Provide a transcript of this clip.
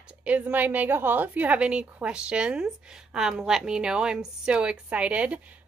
Is my MegaHaul. If you have any questions, let me know. I'm so excited.